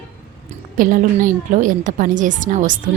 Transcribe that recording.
పిల్లలున్న ఇంట్లో ఎంత పని చేసినా వస్తుంది.